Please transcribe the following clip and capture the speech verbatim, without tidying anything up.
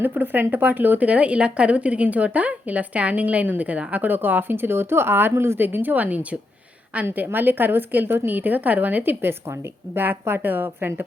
ఇప్పుడు front part లోతు కదా, ఇలా కరువు తిరిగిన చోట ఇలా స్టాండింగ్ లైన్ ఉంది కదా, అక్కడ ఒక హాఫ్ ఇంచు లోతు, ఆర్మ్ లూజ్ తగ్గించి వన్ ఇంచు అంతే. మళ్ళీ కర్వ్ స్కేల్ తోటి నీట్గా కర్వ్ అనేది తిప్పేసుకోండి. Back part front.